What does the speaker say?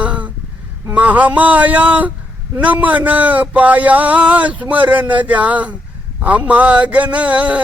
महामाया नमन पाया स्मरण द्या आम्हा गण.